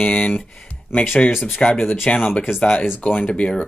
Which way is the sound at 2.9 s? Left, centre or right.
Left.